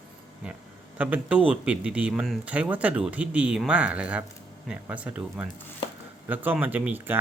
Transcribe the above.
เนี่ยถ้าเป็นตู้ปิดดีๆ มันใช้วัสดุที่ดีมากเลยครับ เนี่ยวัสดุมัน แล้วก็มันจะมีการ